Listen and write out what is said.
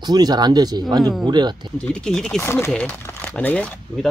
구분이 잘 안 되지. 완전 모래 같아. 이제 이렇게 쓰면 돼. 만약에 여기다.